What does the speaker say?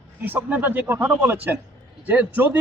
কৃষক নেতা যে কথাটা বলেছেন যে যদি